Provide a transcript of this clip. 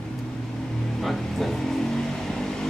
Tak? Ne.